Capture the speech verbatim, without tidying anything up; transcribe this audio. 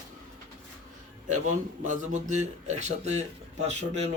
এবং মাঝে মধ্যে একসাথে পাঁচশো টাকা।